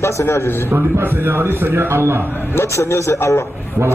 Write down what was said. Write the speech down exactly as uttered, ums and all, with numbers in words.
Pas Seigneur Jésus. On ne dit pas Seigneur, on dit Seigneur Allah. Notre Seigneur, c'est Allah. Voilà.